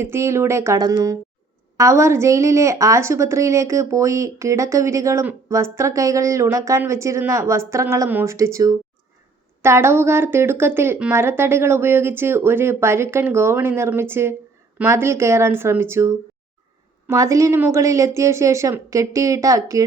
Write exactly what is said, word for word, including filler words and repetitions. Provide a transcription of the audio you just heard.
ഭിത്തിയിലൂടെ കടന്നു. അവർ ജയിലിലെ ആശുപത്രിയിലേക്ക് പോയി കിടക്കവിരികളും വസ്ത്രക്കൈകളിൽ ഉണക്കാൻ വച്ചിരുന്ന വസ്ത്രങ്ങളും മോഷ്ടിച്ചു. തടവുകാർ തിടുക്കത്തിൽ മരത്തടികളുപയോഗിച്ച് ഒരു പരുക്കൻ ഗോവണി നിർമ്മിച്ച് മതിൽ കയറാൻ ശ്രമിച്ചു. മതിലിനു മുകളിലെത്തിയശേഷം കെട്ടിയിട്ട.